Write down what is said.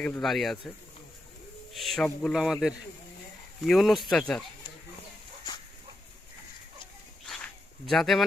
কিন্তু দাঁড়িয়ে আছে সবগুলো আমাদের ইউনুস চাচার। যাতে মানে।